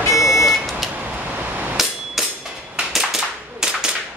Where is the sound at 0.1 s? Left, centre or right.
Left.